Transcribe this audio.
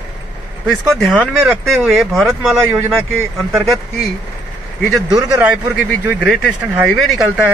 तो इसको ध्यान में रखते हुए भारतमाला योजना के अंतर्गत ही ये जो दुर्ग रायपुर के बीच जो great eastern highway निकलता है।